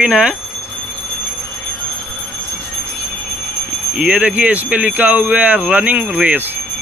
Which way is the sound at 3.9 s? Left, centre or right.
Centre.